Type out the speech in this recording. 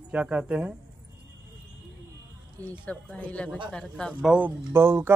क्या कहते हैं? ये सब कहिला करका। बौरका।